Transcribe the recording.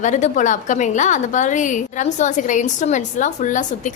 வருது போல அப்கமிங்ல. அந்த மாதிரி ட்ரம்ஸ் வாசிக்கிற இன்ஸ்ட்ருமெண்ட்ஸ்லாம் ஃபுல்லா சுத்தி.